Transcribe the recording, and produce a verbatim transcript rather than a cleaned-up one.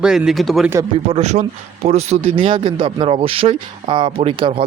এই লিখিত পরীক্ষার প্রিপারেশন প্রস্তুতি নিয়ে কিন্তু আপনারা অবশ্যই পরীক্ষার হল।